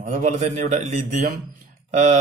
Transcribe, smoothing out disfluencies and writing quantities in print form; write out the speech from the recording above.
അതുപോലെ തന്നെ ഇവിടെ ലിഥിയം.